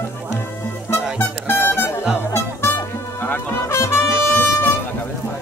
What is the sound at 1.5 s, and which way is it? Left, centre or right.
Music, left.